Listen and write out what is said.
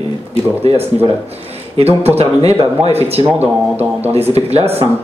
débordé à ce niveau-là. Et donc pour terminer, moi effectivement dans les épées de glace,